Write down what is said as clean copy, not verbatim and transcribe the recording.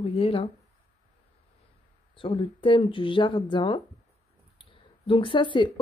Vous voyez là, sur le thème du jardin. Donc ça, c'est